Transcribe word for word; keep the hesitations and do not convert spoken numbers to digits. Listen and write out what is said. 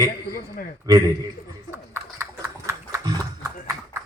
വേദിയിൽ.